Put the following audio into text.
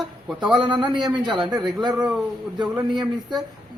కొత్త వాళ్ళనన్నా నియమించాలి. అంటే రెగ్యులర్ ఉద్యోగులను నియమిస్తే.